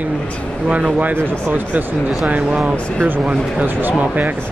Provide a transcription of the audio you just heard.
You want to know why there's a post piston design? Well, here's one, because for small package.